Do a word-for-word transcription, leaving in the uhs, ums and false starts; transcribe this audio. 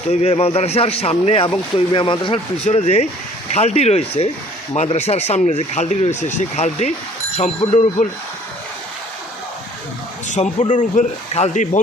তৈয়বিয়া মাদ্রাসার সামনে এবং তৈয়বিয়া মাদ্রাসার পিছনে যে খালটি রয়েছে, মাদ্রাসার সামনে যে খালটি রয়েছে, সেই খালটি সম্পূর্ণরূপে সম্পূর্ণরূপের খালটি বন্ধ।